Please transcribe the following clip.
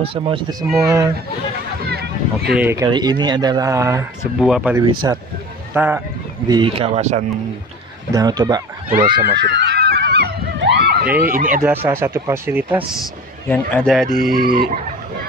Samosir semua. Oke, kali ini adalah sebuah pariwisata di kawasan Danau Toba, Pulau Samosir. Oke, ini adalah salah satu fasilitas yang ada di